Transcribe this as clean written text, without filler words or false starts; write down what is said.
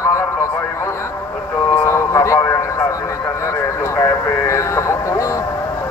Malam Bapak Ibu, untuk kapal yang saat ini sandar yaitu KMP Sepupu.